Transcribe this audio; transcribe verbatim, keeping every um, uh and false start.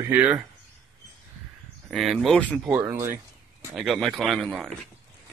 Here, and most importantly, I got my climbing lines.